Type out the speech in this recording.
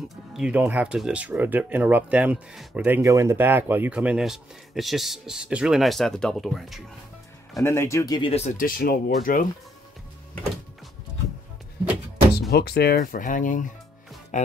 You don't have to interrupt them, or they can go in the back while you come in this. It's really nice to have the double door entry. And then they do give you this additional wardrobe. Some hooks there for hanging. And